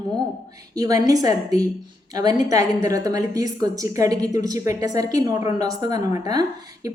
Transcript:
ఇవన్నీ సర్ది అవన్నీ తాగిన తర్వాత మళ్ళీ తీసుకొచ్చి కడిగి తుడిచి పెట్టేసరికి 102 వస్తుంది అనమాట.